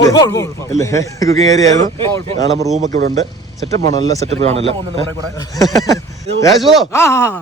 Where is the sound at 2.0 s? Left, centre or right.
Right.